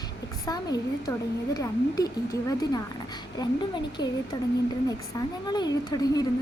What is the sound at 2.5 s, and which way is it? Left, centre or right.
A woman's voice, centre.